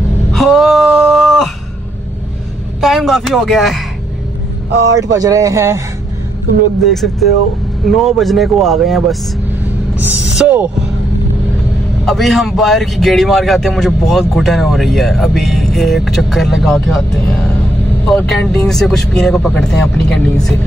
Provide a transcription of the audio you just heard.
हो टाइम काफ़ी हो गया है, 8 बज रहे हैं, तुम लोग देख सकते हो 9 बजने को आ गए हैं बस। अभी हम बाहर की गेड़ी मार के आते हैं, मुझे बहुत घुटन हो रही है, अभी एक चक्कर लगा के आते हैं और कैंटीन से कुछ पीने को पकड़ते हैं, अपनी कैंटीन से।